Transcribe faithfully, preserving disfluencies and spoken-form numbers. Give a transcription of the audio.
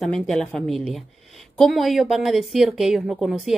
A la familia. ¿Cómo ellos van a decir que ellos no conocían?